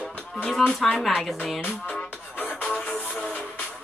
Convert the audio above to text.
He's on Time Magazine.